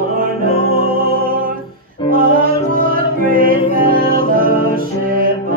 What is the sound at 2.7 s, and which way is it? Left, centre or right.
Music, right.